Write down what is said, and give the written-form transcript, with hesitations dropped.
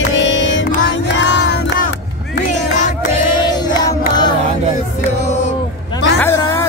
De mañana, mira que ya amaneció.